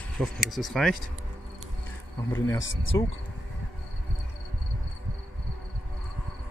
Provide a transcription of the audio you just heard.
Ich hoffe, dass es reicht. Machen wir den ersten Zug.